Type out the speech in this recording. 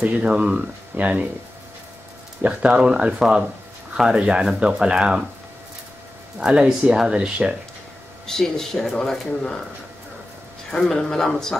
تجدهم يعني يختارون ألفاظ خارجة عن الذوق العام، ألا يسيء هذا للشعر؟ يسيء للشعر، ولكن تحمل الملامة.